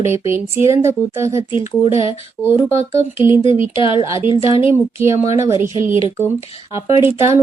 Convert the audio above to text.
உடைப்பேன். சிறந்த புத்தகத்தில் கூட ஒரு பக்கம் கிழிந்து விட்டால் அதில்தானே முக்கியமான வரிகள் இருக்கும். அப்படித்தான்.